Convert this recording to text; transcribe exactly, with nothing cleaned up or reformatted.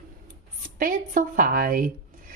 Specofaj.